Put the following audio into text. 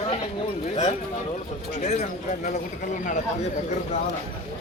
లేదు, నల్లగుంటకల్లు ఉన్నాడు దగ్గర రావాలా.